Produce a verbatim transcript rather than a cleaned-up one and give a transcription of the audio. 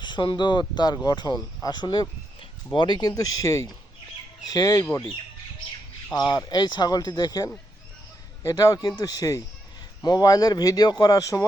সুন্দর তার গঠন, আসলে বডি কিন্তু সেই সেই বডি। আর এই ছাগলটি দেখেন, এটাও কিন্তু সেই। মোবাইলের ভিডিও করার সময়।